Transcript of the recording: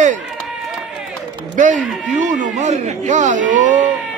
21 marcado.